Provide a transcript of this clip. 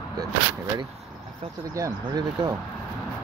Good. Okay, ready? I felt it again. Where did it go?